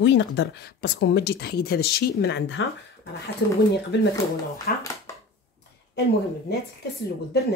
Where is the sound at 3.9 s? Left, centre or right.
Left.